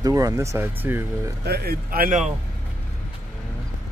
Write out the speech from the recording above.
Door on this side too, but I know.